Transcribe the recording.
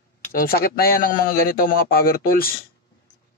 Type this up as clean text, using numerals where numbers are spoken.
So sakit na yan ng mga ganito mga power tools.